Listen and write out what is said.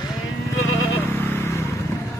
(no speech)